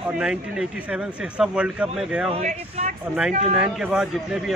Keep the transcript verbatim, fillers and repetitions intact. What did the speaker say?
और nineteen eighty seven से सब वर्ल्ड कप में गया हूँ और निन्यानवे के बाद जितने भी।